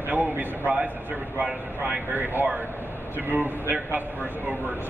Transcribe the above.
No one will be surprised that service providers are trying very hard to move their customers over.